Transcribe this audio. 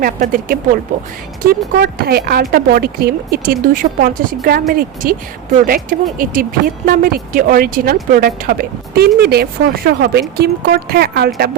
আপনাদেরকে বলবো। কিমকর থাই ultra body cream, এটি 250 গ্রামের একটি প্রোডাক্ট এবং এটি ভিয়েতনামের একটি অরিজিনাল প্রোডাক্ট হবে। 3 দিনে ফর্সা হবেন কিমকর থাই আলট্রা।